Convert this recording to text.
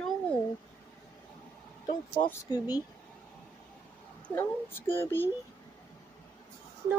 No. Don't fall, Scooby. No, Scooby. No.